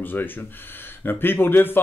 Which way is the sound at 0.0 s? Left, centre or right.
Left.